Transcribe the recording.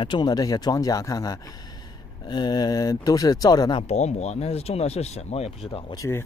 种的这些庄稼，看看，都是罩着那薄膜，那是种的是什么也不知道。我去。